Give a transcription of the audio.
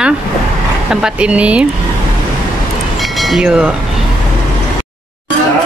Tempat ini. Yuk.